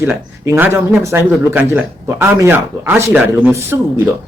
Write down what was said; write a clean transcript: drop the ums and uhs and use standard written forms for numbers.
ည့်လိုက်။ဒီငါးချောင်းမင်းနဲ့မဆိုင်ဘူးဆိုဒီလိုကန်ကြည့်လိုက်။သူအားမရဘူး။သူအားရှိတာဒီလိုမျိုးစုပြီးတော့။